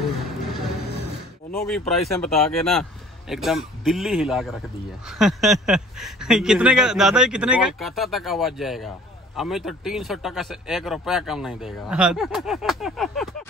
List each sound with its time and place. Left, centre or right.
1.7 s speech: centre